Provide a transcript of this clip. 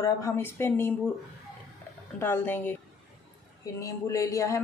और अब हम इस पर नींबू डाल देंगे। ये नींबू ले लिया है।